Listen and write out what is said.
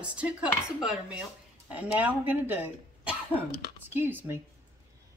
It's 2 cups of buttermilk, and now we're going to do, excuse me,